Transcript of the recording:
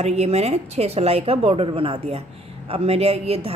ये मैंने 6 सिलाई का बॉर्डर बना दिया। अब मैंने ये।